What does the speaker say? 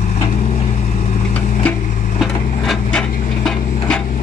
(no speech)